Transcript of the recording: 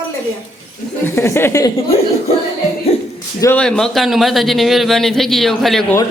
જો ભાઈ, મકાનનું માતાજીની મહેરબાની થઈ ગઈ, એવું ખાલી એક હોટલ.